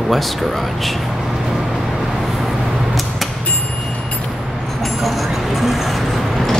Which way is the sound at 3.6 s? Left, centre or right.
Centre.